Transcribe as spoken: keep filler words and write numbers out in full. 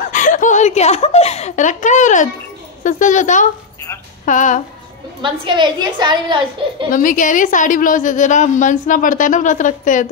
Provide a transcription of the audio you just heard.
और क्या रखा है व्रत? सच सच बताओ। हाँ। मंस के भेज दिए साड़ी ब्लाउज। मम्मी कह रही है साड़ी ब्लाउज दे देना, मंसना पड़ता है ना व्रत रखते हैं तो।